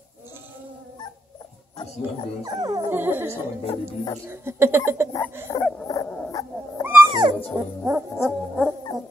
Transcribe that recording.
It's not good. Sound like baby beavers. Yeah, that's what I am. That's what I am.